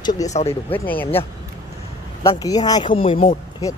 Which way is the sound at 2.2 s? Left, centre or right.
Centre.